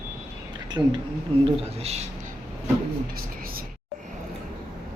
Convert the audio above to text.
అట్లా ఉండు రాజేష్. డిస్కస్.